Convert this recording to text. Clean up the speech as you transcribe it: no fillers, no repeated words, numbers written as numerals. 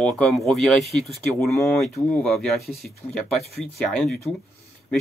On va quand même revérifier tout ce qui est roulement et tout. On va vérifier si tout, il n'y a pas de fuite, s'il n'y a rien du tout. Mais